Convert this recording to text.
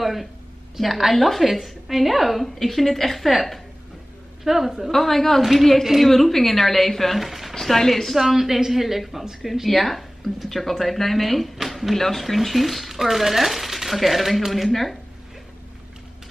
Ja, I love it. I know. Ik vind dit echt fab. Geweldig toch? Oh my god, Bibi heeft een nieuwe roeping in haar leven. Stylist. Dan deze hele leuke band scrunchie. Ja, daar ben ik altijd blij mee. We love scrunchies. Oorbellen. Oké, daar ben ik heel benieuwd naar.